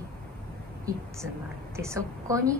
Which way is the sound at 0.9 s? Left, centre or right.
Centre.